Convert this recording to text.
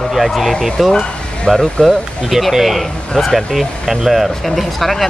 Di agility itu baru ke IGP, IGP. Terus ganti handler. Ganti sekarang.